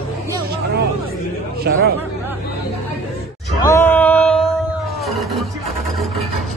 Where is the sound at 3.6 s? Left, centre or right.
Centre.